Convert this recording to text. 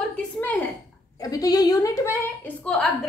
किस में है? अभी तो ये यूनिट में है, इसको आप।